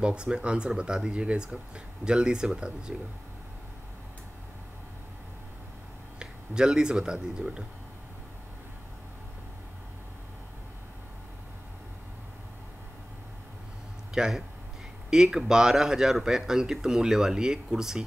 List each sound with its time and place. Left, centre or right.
0.0 s speech: centre
6.1 s speech: centre
14.1 s speech: centre